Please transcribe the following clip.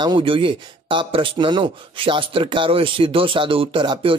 જોઈએ? આ પ્રશ્નનો શાસ્ત્રકારોએ સીધો સાદો ઉત્તર આપ્યો.